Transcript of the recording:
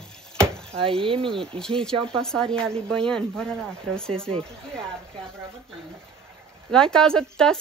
Aí, menino. Gente, olha um passarinho ali banhando. Bora lá pra vocês verem. Lá em casa tá.